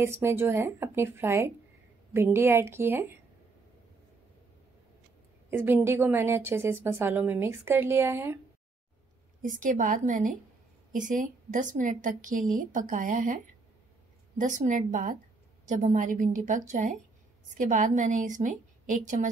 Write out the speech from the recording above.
इसमें जो है अपनी फ्राइड भिंडी ऐड की है। इस भिंडी को मैंने अच्छे से इस मसालों में मिक्स कर लिया है। इसके बाद मैंने इसे 10 मिनट तक के लिए पकाया है। 10 मिनट बाद जब हमारी भिंडी पक जाए, इसके बाद मैंने इसमें 1 चम्मच।